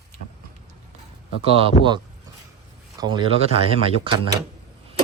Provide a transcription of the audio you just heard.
ครับ แล้วก็พวก ของเหลวเราก็ถ่ายให้ใหม่ยกคันนะครับ